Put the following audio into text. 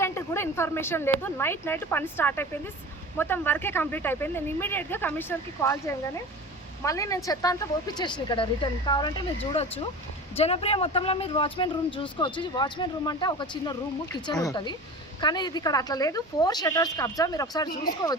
అంటే కూడా ఇన్ఫర్మేషన్ లేదు. నైట్ నైట్ పని స్టార్ట్ అయిపోయింది, మొత్తం వర్కే కంప్లీట్ అయిపోయింది. నేను ఇమీడియట్గా కమిషనర్కి కాల్ చేయగానే మళ్ళీ నేను చెత్త అంతా ఓపించేసిన ఇక్కడ రిటర్న్. కావాలంటే మీరు చూడొచ్చు, జనప్రియ మొత్తంలో మీరు వాచ్మెన్ రూమ్ చూసుకోవచ్చు. వాచ్మెన్ రూమ్ అంటే ఒక చిన్న రూమ్, కిచెన్ ఉంటుంది. కానీ ఇది ఇక్కడ అట్లా లేదు. 4 షట్టర్స్ కబ్జా, మీరు ఒకసారి చూసుకోవచ్చు.